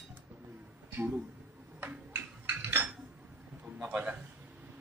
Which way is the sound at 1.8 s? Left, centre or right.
Right.